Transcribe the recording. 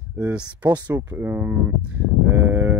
Sposób.